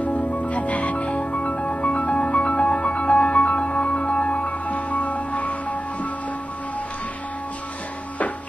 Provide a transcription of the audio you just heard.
太太。